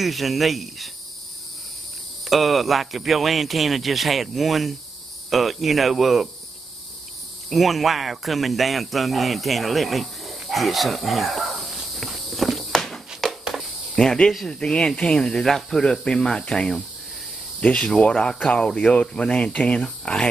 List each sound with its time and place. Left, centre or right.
0.0 s speech: centre
2.2 s speech: centre
7.4 s speech: centre
10.5 s a sound: centre
12.1 s walk: centre
12.7 s a sound: centre
13.4 s a sound: centre
13.9 s speech: centre
15.8 s speech: left
17.7 s speech: left